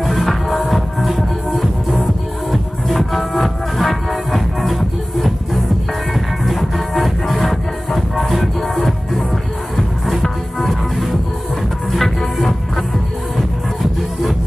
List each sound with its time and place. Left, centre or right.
0.0 s music: centre